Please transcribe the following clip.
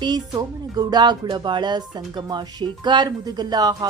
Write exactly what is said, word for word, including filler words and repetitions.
Somanagouda Gulabala, Sangama Shekhar Mudagalla.